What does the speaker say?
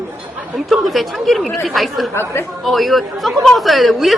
엄청 고소해. 참기름이 밑에 다 있어. 아, 그래? 어, 이거 섞어 먹었어야 돼. 위에.